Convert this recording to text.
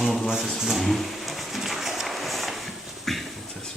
Ну, давайте сюди. Це.